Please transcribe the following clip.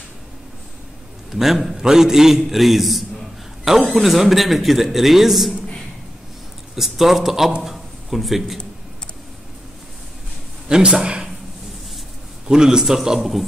تمام، write إيه؟ Erase. أو كنا زمان بنعمل كده erase startup config، امسح كل ال startup config.